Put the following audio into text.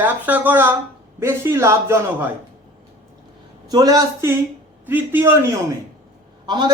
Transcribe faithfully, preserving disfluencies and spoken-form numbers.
ব্যবসা করা বেশি লাভজনক হয়। চলে আসছি তৃতীয় নিয়মে। আমাদের।